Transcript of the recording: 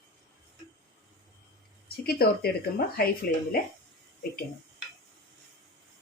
ചിക്കി തോർത്തെടുക്കുമ്പോൾ high ഫ്ലെയിമിൽ വെക്കണം.